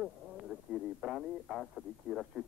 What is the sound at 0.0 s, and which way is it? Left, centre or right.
Speech, centre.